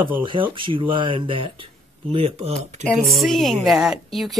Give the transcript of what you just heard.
Helps you line that lip up to And go over the edge. seeing that, you can.